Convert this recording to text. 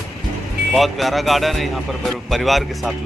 बहुत प्यारा गार्डन है, यहाँ पर परिवार के साथ।